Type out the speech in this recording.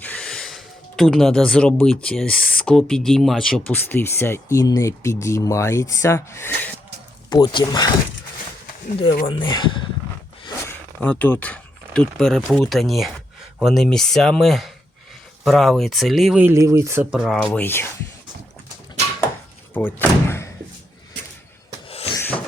Тут треба зробити, склопідіймач опустився і не підіймається. Потім, де вони? Отут, тут переплутані вони місцями. Правий — це лівий, лівий — це правий. Потім.